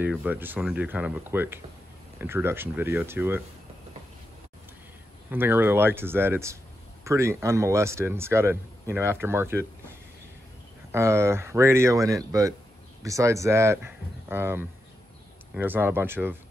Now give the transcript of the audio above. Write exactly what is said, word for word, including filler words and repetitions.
But just want to do kind of a quick introduction video to it. One thing I really liked is that it's pretty unmolested. It's got a, you know, aftermarket uh, radio in it, but besides that, um, you know, it's not a bunch of